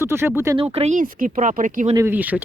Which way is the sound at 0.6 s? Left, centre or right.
Right.